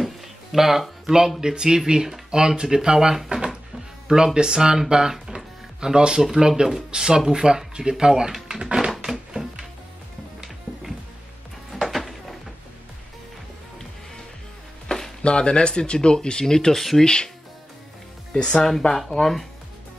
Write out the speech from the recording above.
Now plug the TV onto the power, plug the soundbar, and also plug the subwoofer to the power. Now the next thing to do is you need to switch the soundbar on.